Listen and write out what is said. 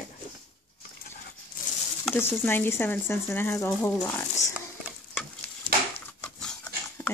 This was 97 cents and it has a whole lot.